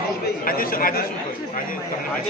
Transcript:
આજે શું કર્યું? આજે?